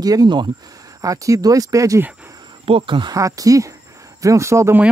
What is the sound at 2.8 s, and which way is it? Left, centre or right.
Speech, right.